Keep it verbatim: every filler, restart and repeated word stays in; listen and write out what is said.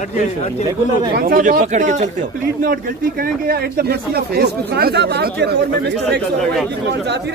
मुझे पकड़ के चलते हो। Plead not guilty कहेंगे या at the mercy of Khan साहब, आपके दौर में मिस्टर एक्स और वाई की कॉल्स आती।